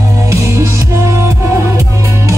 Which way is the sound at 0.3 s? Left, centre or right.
Right.